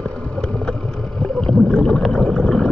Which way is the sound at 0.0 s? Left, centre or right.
Left.